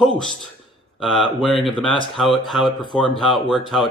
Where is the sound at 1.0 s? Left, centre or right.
Centre.